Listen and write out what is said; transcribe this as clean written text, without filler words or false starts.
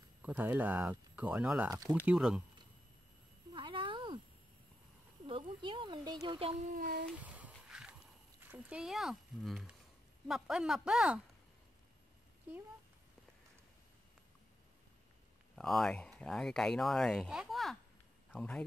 Có thể là gọi nó là cuốn chiếu rừng. Không phải đâu. Bữa cuốn chiếu mình đi vô trong Củ Chi á. Ừ. Mập ơi mập á. Chiếu á. Rồi, cái cây nó này. Chát quá. Không thấy.